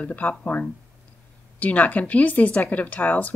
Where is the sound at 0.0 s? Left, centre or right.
Left.